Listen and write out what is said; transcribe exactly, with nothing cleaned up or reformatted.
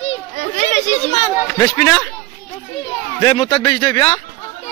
বেচবি না? দে, মোৰ তাত বেছি থবি। হা।